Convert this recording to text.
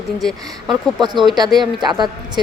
দিন যে আমার খুব পছন্দ, ওইটা দিয়ে আমি আদা।